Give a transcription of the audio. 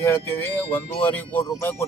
ಹೇಳ್ತೀವಿ, 1.5 ಕೋಟಿ ರೂಪಾಯಿ.